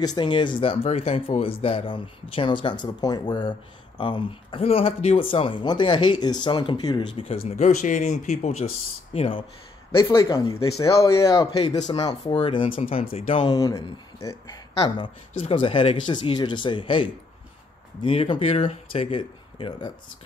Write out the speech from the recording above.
Biggest thing is that I'm very thankful is that the channel's gotten to the point where I really don't have to deal with selling. One thing I hate is selling computers, because negotiating, people just, you know, they flake on you. They say, oh yeah, I'll pay this amount for it. And then sometimes they don't. And I don't know, it just becomes a headache. It's just easier to say, hey, you need a computer, take it. You know, that's